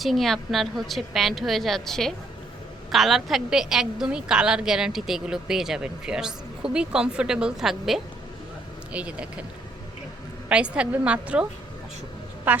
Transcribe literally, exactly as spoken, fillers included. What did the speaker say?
ম্যাচিংয়ে আপনার হচ্ছে প্যান্ট হয়ে যাচ্ছে। কালার থাকবে একদমই কালার গ্যারান্টিতে এগুলো পেয়ে যাবেন ভিউয়ার্স, খুবই কমফোর্টেবল থাকবে। এই যে দেখেন, প্রাইস থাকবে মাত্র।